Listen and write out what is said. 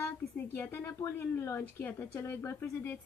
किसने किया था? नेपोलियन ने लॉन्च किया था। चलो एक बार फिर से।